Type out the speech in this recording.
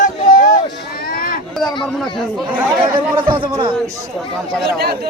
মারবো নাকি?